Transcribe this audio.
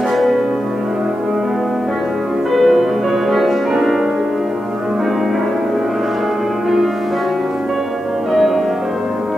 (no speech)